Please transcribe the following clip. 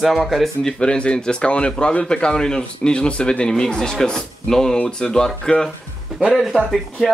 Seama care sunt diferențele dintre scaune. Probabil pe cameră nici nu se vede nimic, zici că sunt nou-nouțe, doar că în realitate chiar.